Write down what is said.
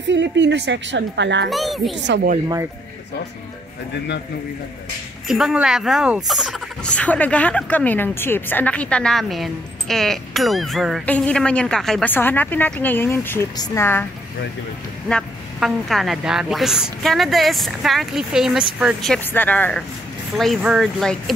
Filipino section pala dito sa Walmart. That's awesome. I did not know we had that. Ibang levels. So, naghahanap kami ng chips. Ang nakita namin, eh, Clover. Eh, hindi naman yun kakaiba. So, hanapin natin ngayon yung chips na Regular chips. Na pang Canada. Because Canada is apparently famous for chips that are flavored like